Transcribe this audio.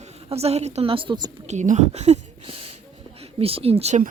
А взагалі-то у нас тут спокійно, між іншим.